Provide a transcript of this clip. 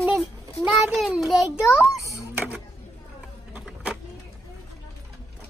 Another Legos?